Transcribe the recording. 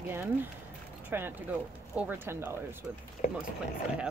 Again, try not to go over $10 with most plants that I have.